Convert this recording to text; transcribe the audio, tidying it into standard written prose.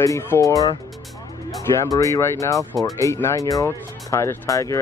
Waiting for Jamboree right now for 8, 9-year-olds. Titus Tiger.